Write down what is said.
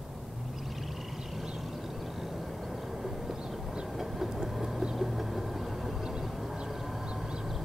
(no speech)